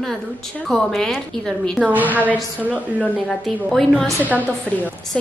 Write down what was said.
Una ducha, comer y dormir. No vamos a ver solo lo negativo. Hoy no hace tanto frío. Sé